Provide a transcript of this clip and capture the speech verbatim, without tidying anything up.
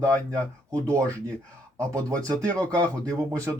Художні. А по двадцяти роках дивимося.